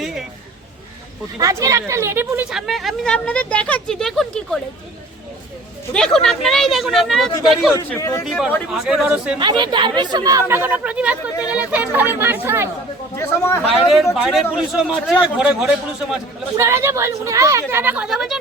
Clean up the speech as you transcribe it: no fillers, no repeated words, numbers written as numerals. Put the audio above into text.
আজকের একটা lady police, আমি আপনাদের দেখাচ্ছি, দেখুন কি করেছে, দেখুন আপনারাই দেখুন, আপনারা দেখুন। প্রতিবারই হচ্ছে, প্রতিবার, আগেরবারও সেম। আজকে ডার্বির সময় আমরা কোনো প্রতিবাদ করতে গেলে সেম ভাবে মার খাই। বাইরের পুলিশও মারছে, ঘরে ঘরে পুলিশও মারছে। ওনারা যে বল, উনারা একটা একটা কথা বলছেন।